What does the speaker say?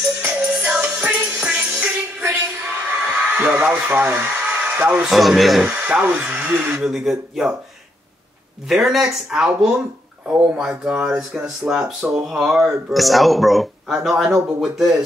So pretty, pretty, pretty, pretty. Yo, that was fire. That was so amazing. Good. That was really, really good. Yo, their next album, oh my god, it's gonna slap so hard, bro. It's out, bro. I know, but with this.